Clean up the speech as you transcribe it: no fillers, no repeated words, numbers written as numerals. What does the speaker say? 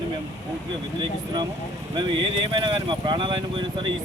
మేము పూర్తిగా వ్యతిరేకిస్తున్నాము. మేము ఏది ఏమైనా కానీ మా ప్రాణాలైనా పోయినా సరే ఈ